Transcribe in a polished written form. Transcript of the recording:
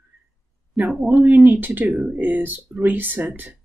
Now all you need to do is reset.